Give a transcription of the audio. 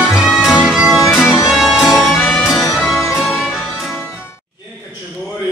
Zdenka će govoriti.